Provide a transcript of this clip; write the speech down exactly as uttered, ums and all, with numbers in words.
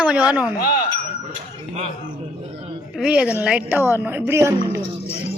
கொஞ்சம் வரணும் வரணும். வீடியோ லைட்டாக வரணும். இப்படி வந்து.